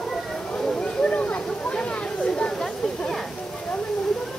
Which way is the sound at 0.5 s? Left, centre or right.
Centre.